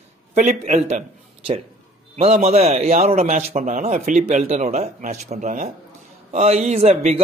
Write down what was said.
Philip Elton. சரி, முத யாரோட மேட்ச் பண்ணுறாங்கன்னா பிலிப் எல்டனோட மேட்ச் பண்ணுறாங்க. Is a.